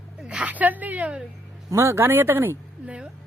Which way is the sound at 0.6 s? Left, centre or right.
Right.